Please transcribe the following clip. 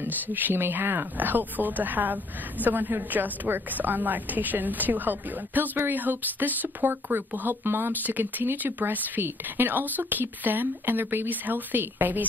She may have. Helpful to have someone who just works on lactation to help you. Pillsbury hopes this support group will help moms to continue to breastfeed and also keep them and their babies healthy. Babies.